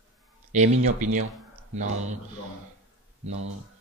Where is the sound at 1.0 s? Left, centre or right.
Right.